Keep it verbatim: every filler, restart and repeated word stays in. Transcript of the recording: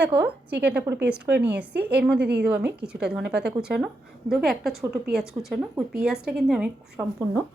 দেখো চিকেনটা পুরো পেস্ট করে নিয়ে এসেছি। এর মধ্যে দিয়ে দেবো আমি কিছুটা ধনে পাতা কুচানো, দেবো একটা ছোটো পেঁয়াজ কুচানো। ওই পেঁয়াজটা কিন্তু আমি সম্পূর্ণ।